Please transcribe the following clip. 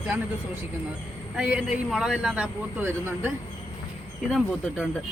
ഇത് സൂക്ഷിക്കുന്നത്. എന്റെ ഈ മുളകെല്ലാം ദാ പൂത്ത് വരുന്നുണ്ട്, ഇതും പൂത്തിട്ടുണ്ട്.